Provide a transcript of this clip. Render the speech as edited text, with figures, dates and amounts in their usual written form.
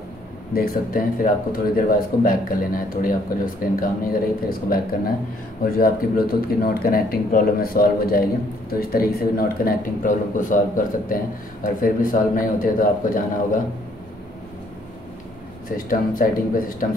देख सकते हैं। फिर आपको थोड़ी देर बाद इसको बैक कर लेना है, थोड़ी आपका जो स्क्रीन काम नहीं करेगी, फिर इसको बैक करना है और जो आपकी ब्लूटूथ की not connecting problem है सॉल्व हो जाएगी। तो इस तरीके से भी not connecting problem को सॉल्व कर सकते हैं। और फिर भी सॉल्व नहीं होती है तो आपको जाना होगा सिस्टम सेटिंग पे। सिस्टम।